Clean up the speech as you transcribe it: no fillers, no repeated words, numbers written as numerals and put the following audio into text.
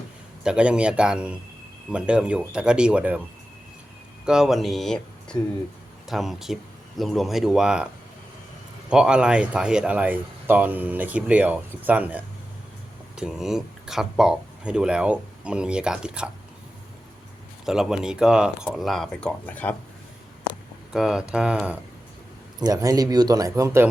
แต่ก็ยังมีอาการเหมือนเดิมอยู่ แต่ก็ดีกว่าเดิม ก็วันนี้คือทำคลิปรวมๆให้ดูว่า เพราะอะไรสาเหตุอะไรตอนในคลิปเรียวคลิปสั้นเนี่ย ถึงคัดปอกให้ดูแล้วมันมีอาการติดขัด สำหรับวันนี้ก็ขอลาไปก่อนนะครับ ก็ถ้า อยากให้รีวิวตัวไหนเพิ่มเติม